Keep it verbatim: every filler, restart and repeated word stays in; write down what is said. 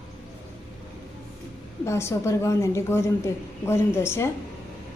బాగా సూపర్గా ఉందండి గోధుమ గోధుమ దోశ.